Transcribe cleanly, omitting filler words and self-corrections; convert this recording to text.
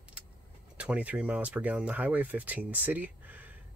23 miles per gallon on the highway, 15 city.